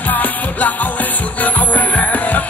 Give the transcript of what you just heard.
และเอาให้สุดและเอาให้แรง